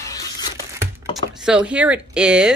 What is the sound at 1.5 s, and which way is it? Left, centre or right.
Speech, centre.